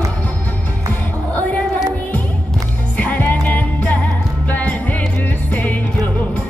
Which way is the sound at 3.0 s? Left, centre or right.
Left.